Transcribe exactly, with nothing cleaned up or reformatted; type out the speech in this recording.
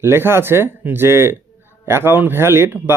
লেখা আছে যে অ্যাকাউন্ট ভ্যালিড বা।